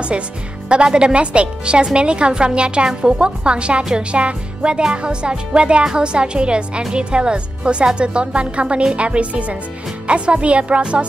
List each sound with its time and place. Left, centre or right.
0.7 s a woman's voice: right